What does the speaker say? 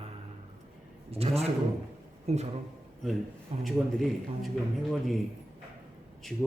봉사활동. 봉사로? 네, 직원들이 지금 회원이 직원.